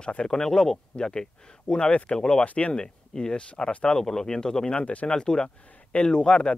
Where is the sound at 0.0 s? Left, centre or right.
Left.